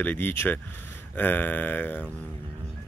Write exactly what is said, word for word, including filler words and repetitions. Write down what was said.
Le dice eh,